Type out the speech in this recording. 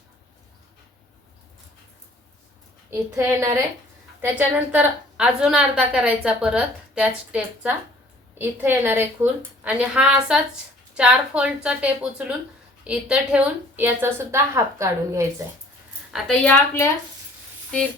इथं येणार आहे. त्याच्यानंतर अजून अर्धा करायचा परत त्याच टेपचा, इथं येणार आहे खून. आणि हा असाच 4 फोल्डचा टेप उचलून इथं ठेवून याचा सुद्धा हाफ काढून घ्यायचा आहे. आता या आपल्या